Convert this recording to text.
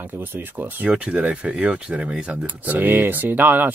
Anche questo discorso. Io ucciderei Melisandre tutta la vita. Sì, no,